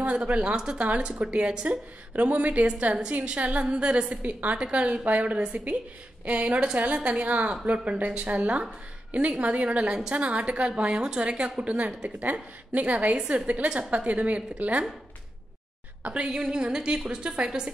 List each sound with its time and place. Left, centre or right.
0.0 s a woman's voice: right
4.6 s a woman's voice: centre
4.8 s a woman's voice: right
16.0 s a woman's voice: right